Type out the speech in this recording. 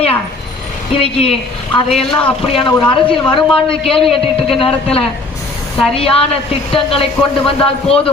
இன்னைக்கு அதையெல்லாம் அப்படியான ஒரு அரசியல் வருமானு கேள்வி கேட்டுட்டு இருக்க நேரத்துல சரியான திட்டங்களை கொண்டு வந்தால் போதும்.